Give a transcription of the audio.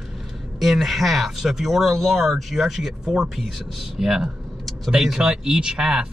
In half. So if you order a large, you actually get 4 pieces. Yeah. They cut each half.